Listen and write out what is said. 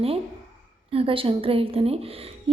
ಆಗ ಶಂಕರ ಹೇಳ್ತಾನೆ.